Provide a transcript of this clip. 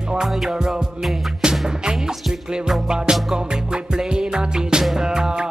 Why you rub me? Ain't strictly rubber, don't come make we play naughty dreadlock.